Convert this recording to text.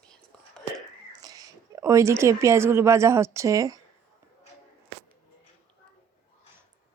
ওইদিকে পেঁয়াজগুলো ভাজা হচ্ছে।